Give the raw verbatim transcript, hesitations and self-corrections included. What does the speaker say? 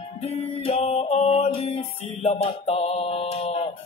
Dia ahli sila mata.